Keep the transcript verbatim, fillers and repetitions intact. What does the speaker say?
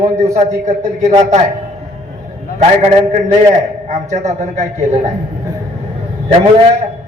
दोन दिवसात ही कत्तल की रात आहे. काय गाड्यांकडे लय आहे, आमच्या दादानं काय केलं नाही. त्यामुळे.